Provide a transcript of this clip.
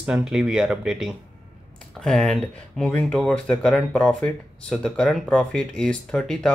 Constantly we are updating. And moving towards the current profit, so the current profit is 30,000.